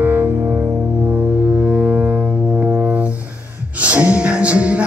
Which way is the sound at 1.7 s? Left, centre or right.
Right.